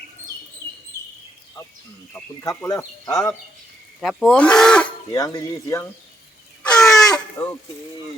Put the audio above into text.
ครับขอบคุณครับก็แล้วครับ ครับผม เสียงดีๆเสียง โอเค